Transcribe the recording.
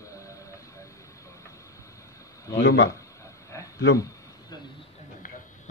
Belum, Pak. Belum.